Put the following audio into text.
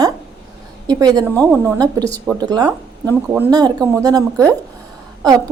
இப்போ இதை நம்ம ஒன்று ஒன்றா பிரித்து போட்டுக்கலாம். நமக்கு ஒன்றா இருக்கும் போது நமக்கு.